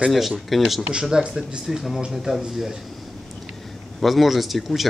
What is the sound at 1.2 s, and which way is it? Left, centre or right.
Speech, centre.